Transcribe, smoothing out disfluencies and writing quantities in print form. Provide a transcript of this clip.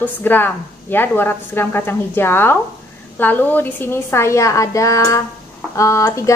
Gram ya, 200 gram kacang hijau. Lalu di sini saya ada 3